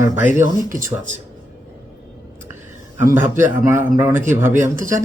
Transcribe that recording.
বাইরে অনেক কিছু আছে। আমি ভাবছি, আমরা অনেকেই ভাবি, আমি তো জানি।